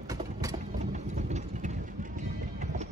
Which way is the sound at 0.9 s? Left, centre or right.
Right.